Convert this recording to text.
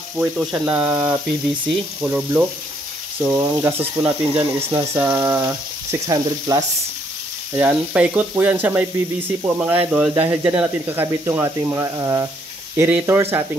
Po ito siya na PVC, color blue. So ang gastos po natin dyan is nasa 600 plus. Ayan, paikot po yan siya, may PVC po mga idol, dahil dyan na natin kakabit yung ating mga aerator sa ating